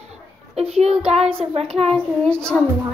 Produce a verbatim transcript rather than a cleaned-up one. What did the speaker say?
If you guys have recognized me, some.